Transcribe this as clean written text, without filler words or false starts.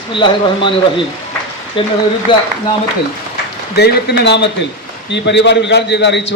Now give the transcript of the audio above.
ബിസ്മില്ലാഹിർ റഹ്മാനിർ റഹീം എന്ന ഒരു നാമത്തിൽ, ദൈവത്തിന്റെ നാമത്തിൽ ഈ പരിപാടി ഉദ്ഘാടനം ചെയ്ത് അറിയിച്ചു.